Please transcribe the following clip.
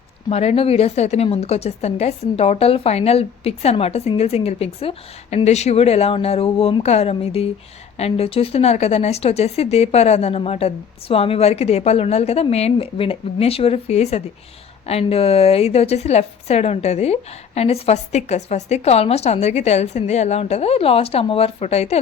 మరెన్నో వీడియోస్ అయితే మేము ముందుకు వచ్చేస్తాను guys. Total final pics అనమాట, single single pics. And శివుడు ఎలా ఉన్నారు, ఓంకారం ఇది. అండ్ చూస్తున్నారు కదా, నెక్స్ట్ వచ్చేసి దీపారాధన అనమాట. స్వామివారికి దీపాలు ఉండాలి కదా, మెయిన్ విఘ్నేశ్వరి ఫేస్ అది. అండ్ ఇది వచ్చేసి లెఫ్ట్ సైడ్ ఉంటుంది. అండ్ స్వస్తిక్ ఆల్మోస్ట్ అందరికీ తెలిసింది ఎలా ఉంటుందో. లాస్ట్ అమ్మవారి ఫోటో అయితే.